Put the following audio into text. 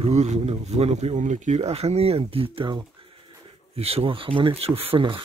Broer woon op die oomblik hier. Ek gaan nie in detail hierso, ek gaan maar net so vinnig.